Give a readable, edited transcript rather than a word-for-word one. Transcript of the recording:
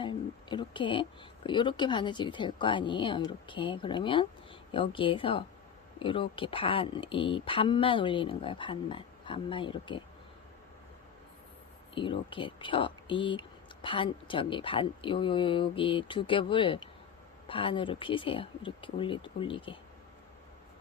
이렇게 바느질이 될 거 아니에요. 이렇게. 그러면 여기에서 이렇게 이 반만 올리는 거예요. 반만 이렇게 펴, 이 반, 저기 반, 여기 두 겹을 반으로 피세요. 이렇게 올리게.